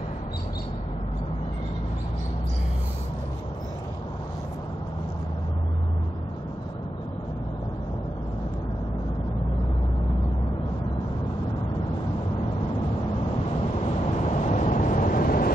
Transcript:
(no speech)